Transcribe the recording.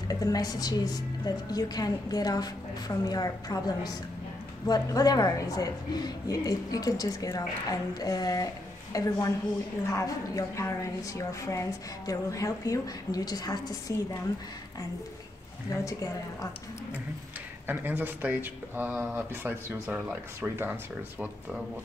The message is that you can get off from your problems, whatever is it, you can just get up, and everyone who you have, your parents, your friends, they will help you, and you just have to see them and go together up. And in the stage, besides you, there are like three dancers. What